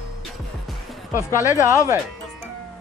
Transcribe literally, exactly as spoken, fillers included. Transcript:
Vai ficar legal, velho.